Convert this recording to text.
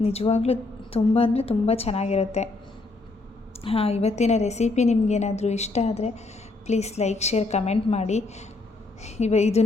ನಿಜವಾಗ್ಲೂ ತುಂಬ ಅಂದರೆ ತುಂಬ ಚೆನ್ನಾಗಿರುತ್ತೆ. ಹಾಂ, ಇವತ್ತಿನ ರೆಸಿಪಿ ನಿಮಗೇನಾದರೂ ಇಷ್ಟ ಆದರೆ please like, share, comment ಮಾಡಿ. ಇದು.